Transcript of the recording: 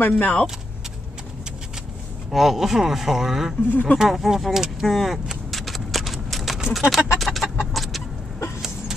My mouth. Well, this is funny.